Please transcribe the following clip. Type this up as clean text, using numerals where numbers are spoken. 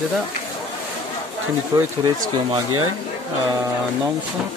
Деда туникҳои турецкий омагиай, номшон.